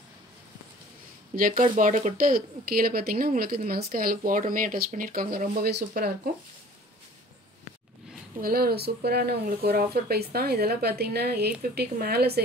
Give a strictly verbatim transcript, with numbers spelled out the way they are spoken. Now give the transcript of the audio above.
Jacquard border கொடுத்து அது கீழே பார்த்தீங்கன்னா உங்களுக்கு இந்த மாதிரி ஸ்கேலப் பார்டருமே அட்டாச் பண்ணியிருக்காங்க. ரொம்பவே சூப்பராக இருக்கும். இதெல்லாம் ஒரு சூப்பரான உங்களுக்கு ஒரு ஆஃபர் ப்ரைஸ் தான். இதெல்லாம் பார்த்தீங்கன்னா எயிட் ஃபிஃப்டிக்கு மேலே.